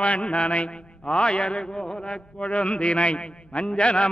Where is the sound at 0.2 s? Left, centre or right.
Left.